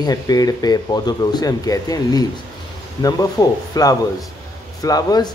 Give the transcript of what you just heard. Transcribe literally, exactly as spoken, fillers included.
हैं पेड़ पे, पौधों पे, उसे हम कहते हैं leaves. Number four, flowers. Flowers.